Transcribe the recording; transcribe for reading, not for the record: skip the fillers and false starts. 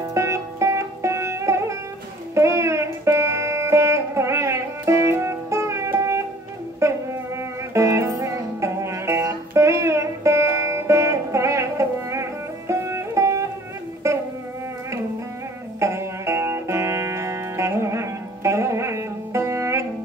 (no speech)